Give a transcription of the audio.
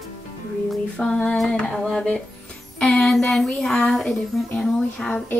Really fun. I love it. And then we have a different animal. We have a